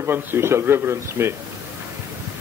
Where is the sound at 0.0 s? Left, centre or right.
Right.